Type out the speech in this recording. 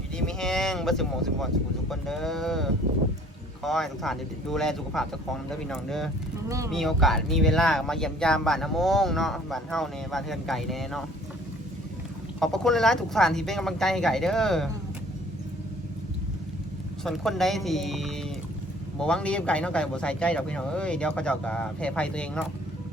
อยู่ดีมีแห้งบ่สุหมองสุบอนสุขุสุขคนเด้อ ขอให้ทุกท่านดูแลสุขภาพเจ้าของนำเด้อพี่น้องเด้อ มีโอกาสมีเวลามาเยี่ยมยามบ้านนาโมงเนาะบ้านเฮาแน่บ้านเฮือนไก่แน่เนาะ ขอบพระคุณหลายๆทุกท่านที่เป็นกำลังใจให้ไก่เด้อ ส่วนคนใดที่ บ่หวังดีกับไก่เนาะไก่บ่ใส่ใจดอกพี่น้องเอ้ยเดี๋ยวเขาเจ้าก็แพ้ภัยตัวเองเนาะ